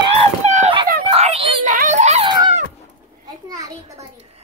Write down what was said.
Let's not eat the bunny.